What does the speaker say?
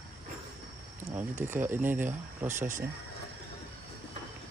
Nah, jadi kayak ini dia prosesnya.